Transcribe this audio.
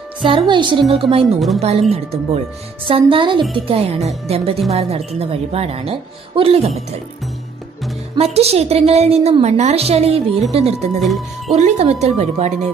സർവ്വ ഐശ്വര്യങ്ങൾക്കുമായി നൂറും പാലും നടത്തുമ്പോൾ സന്താന ലബ്ധിക്കായാണ് ദമ്പതിമാർ നടത്തുന്ന വഴിപാടാണ് ഉരുളികമത്തൽ. മറ്റ് ക്ഷേത്രങ്ങളിൽ നിന്നും മണ്ണാറശാലയെ വേറിട്ടു നിർത്തുന്നതിൽ ഉരുളികമത്തൽ വഴിപാടിന്